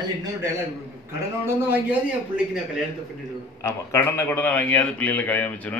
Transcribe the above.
அதில் இன்னொரு டைலாக் இருக்கும், கடனோட வாங்கியாவது என் பிள்ளைக்கு நான் கல்யாணத்தை பண்ணிடுவேன். ஆமாம், கடனை கூட வாங்கியாவது பிள்ளைகளை கல்யாணம் வச்சிடணும்.